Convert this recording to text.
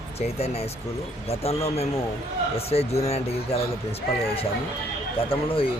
Chaitanya high school. గతంలో మేము SV junior and degree కాలేజీలో ప్రిన్సిపాల్గా చేశాము. గతంలో ఈ